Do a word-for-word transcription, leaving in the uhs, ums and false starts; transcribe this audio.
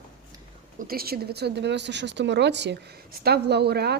У тисяча дев'ятсот дев'яносто шостому році став лауреатом.